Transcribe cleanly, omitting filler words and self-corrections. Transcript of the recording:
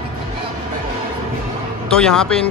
तो यहाँ पे।